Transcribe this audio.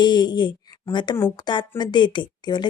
ये ये. मग आता मुक्ता आतमध्ये येते. तेव्हा.